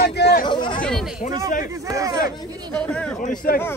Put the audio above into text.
20 seconds. 20 seconds. 20 seconds.